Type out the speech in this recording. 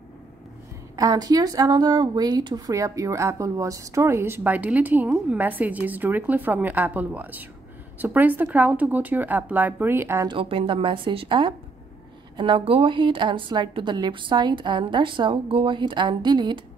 And here's another way to free up your Apple Watch storage by deleting messages directly from your Apple Watch. So press the crown to go to your app library and open the message app. And now go ahead and slide to the left side, and that's how go ahead and delete.